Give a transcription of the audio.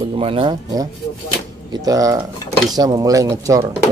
Bagaimana ya kita bisa memulai ngecor.